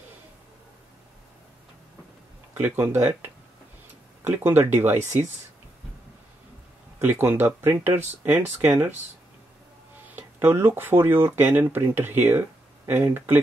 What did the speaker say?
Click on that. Click on the devices. Click on the printers and scanners. Now look for your Canon printer here and click.